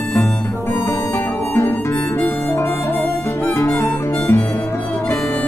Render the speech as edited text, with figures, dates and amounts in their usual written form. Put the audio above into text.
(no speech)